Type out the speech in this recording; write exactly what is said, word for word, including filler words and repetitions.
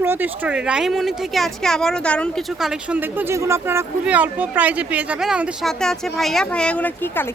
Cloth স্টোরে রাহিমণি থেকে আজকে আবারও দারুণ কিছু কালেকশন দেখবো, যেগুলো আপনারা খুবই অল্প প্রাইজে পেয়ে যাবেন। আমাদের সাথে আছে ভাইয়া। ভাইয়াগুলো কি কালেকশন?